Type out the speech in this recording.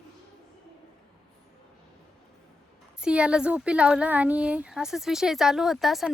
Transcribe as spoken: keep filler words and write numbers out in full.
सियाला झोपी लावलं आणि असाच विषय चालू होता.